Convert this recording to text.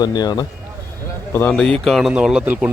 തന്നെയാണ്. അപ്പോൾ അതാണ്ട് ഈ കാണുന്ന വള്ളത്തിൽ.